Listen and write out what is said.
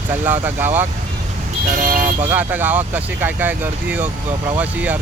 चालला होता गावाक. तर बघा आता गावात कशी काय काय गर्दी, प्रवासी.